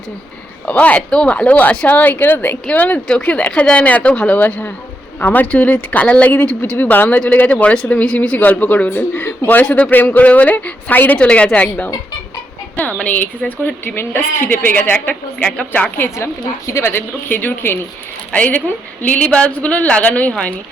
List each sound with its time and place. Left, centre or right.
0.6 s speech: centre
13.0 s speech: centre
13.9 s speech: left
16.1 s a woman's voice: left
16.9 s speech: left